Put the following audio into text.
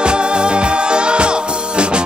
(no speech)